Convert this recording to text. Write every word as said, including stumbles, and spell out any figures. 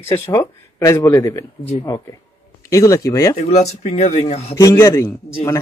Picture সহ price বলে দেবেন। জি। ওকে, এগুলা কি ভাইয়া? এগুলো আছে finger ring. Finger ring, মানে।